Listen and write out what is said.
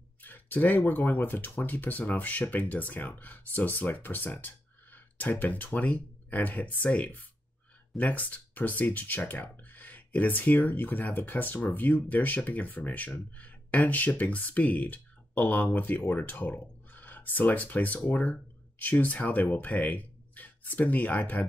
Today we're going with a 20% off shipping discount, so select percent. Type in 20 and hit save. Next, proceed to checkout. It is here you can have the customer view their shipping information and shipping speed along with the order total. Select place order, choose how they will pay, spin the iPad.